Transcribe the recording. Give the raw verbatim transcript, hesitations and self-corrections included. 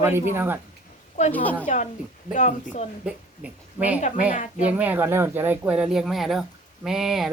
วัสดีพี่น้องก่อน กล้วยหอมจอนจอมซน เด็กเด็กแม่แม่เลี้ยงแม่ก่อนแล้วจะได้กล้วยแล้วเลี้ยงแม่แล้วแม่